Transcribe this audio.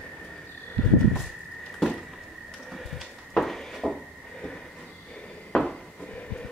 (no speech)